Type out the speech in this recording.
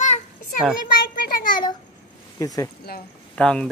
इसे अपनी बाइक पे टंगा लो। किसे? टांग।